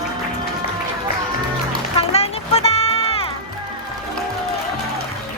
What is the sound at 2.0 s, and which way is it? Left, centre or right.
Music, left.